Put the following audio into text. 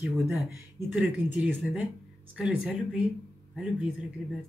Его, да. И трек интересный, да? Скажите, о любви. О любви трек, ребят.